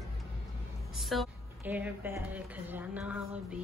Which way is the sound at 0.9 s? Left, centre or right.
Centre.